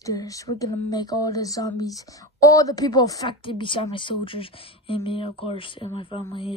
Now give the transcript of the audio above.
We're gonna make all the zombies, all the people affected beside my soldiers and me, of course, and my family.